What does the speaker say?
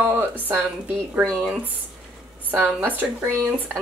Some beet greens, some mustard greens, and